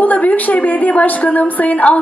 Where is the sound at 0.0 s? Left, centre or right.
Left.